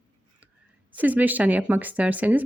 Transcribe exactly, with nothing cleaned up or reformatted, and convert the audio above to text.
Siz beş tane yapmak isterseniz.